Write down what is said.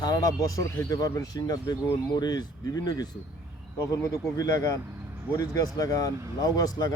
সারাটা বছর খাইতে পারবেন শিংনাথ বেগুন, মরিচ, বিভিন্ন কিছু। টবের মধ্যে কপি লাগান, মরিচ গাছ লাগান, লাউ গাছ লাগান।